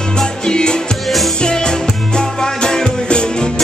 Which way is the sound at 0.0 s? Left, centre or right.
Centre.